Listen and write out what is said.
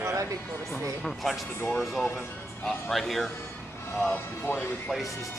Oh, that'd be cool to see. Punch the doors open right here. Before they replaced this